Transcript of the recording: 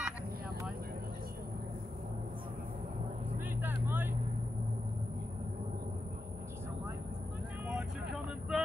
Yeah, Mike. Speed that, Mike. Watch it coming back.